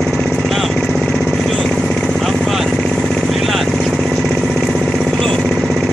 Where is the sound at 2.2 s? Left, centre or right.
Centre.